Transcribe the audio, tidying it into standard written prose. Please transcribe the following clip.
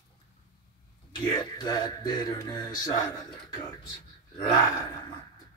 Get that bitterness out of their cups. Light 'em up.